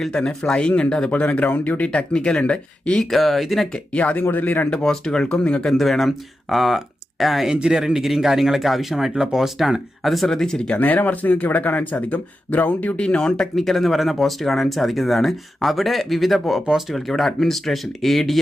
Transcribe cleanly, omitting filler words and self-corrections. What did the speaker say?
തന്നെ ഫ്ലൈയിങ് ഉണ്ട്, അതുപോലെ തന്നെ ground duty technical ഉണ്ട്. ഇതിനൊക്കെ ഈ ആദ്യം കൂടുതൽ ഈ രണ്ട് പോസ്റ്റുകൾക്കും നിങ്ങൾക്ക് എന്ത് വേണം? എഞ്ചിനീയറിംഗ് ഡിഗ്രിയും കാര്യങ്ങളൊക്കെ ആവശ്യമായിട്ടുള്ള പോസ്റ്റാണ്. അത് ശ്രദ്ധിച്ചിരിക്കുക. നേരെ മറിച്ച് നിങ്ങൾക്ക് ഇവിടെ കാണാൻ സാധിക്കും, ground duty non technical എന്ന് പറയുന്ന പോസ്റ്റ് കാണാൻ സാധിക്കുന്നതാണ്. അവിടെ വിവിധ പോസ്റ്റുകൾക്ക് ഇവിടെ അഡ്മിനിസ്ട്രേഷൻ ADL.